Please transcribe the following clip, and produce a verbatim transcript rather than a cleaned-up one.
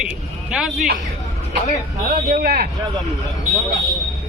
છ્યાસી. હવે દેવડા.